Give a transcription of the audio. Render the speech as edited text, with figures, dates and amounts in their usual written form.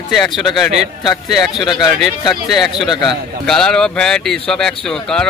100 টাকা রেট থাকছে, 100 টাকা রেট থাকছে, 100 টাকা। Colour of variety সব 100 কালার।